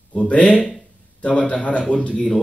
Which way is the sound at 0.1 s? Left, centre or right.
Left.